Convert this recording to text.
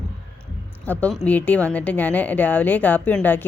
അപ്പം വീട്ടിൽ വന്നിട്ട് ഞാൻ രാവിലെ കാപ്പി ഉണ്ടാക്കി.